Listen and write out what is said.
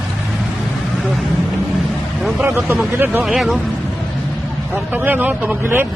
Ayan, bro, tumagilid, oh. Ayan, oh. Sakto yan, oh, tumagilid.